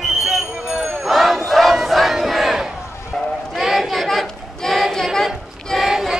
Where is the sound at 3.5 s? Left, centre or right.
Centre.